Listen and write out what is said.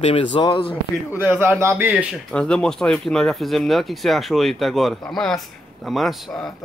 Bem mesosa. Confere o design da bicha. Antes de eu mostrar aí o que nós já fizemos nela, o que que você achou aí até agora? Tá massa. Tá massa? Tá.